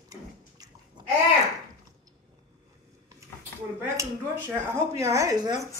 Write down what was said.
Ah! Well, the bathroom door shut. I hope y'all alright, though.